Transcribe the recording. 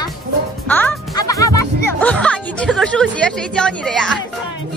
啊？ 28 28 16。哇，你这个数学谁教你的呀？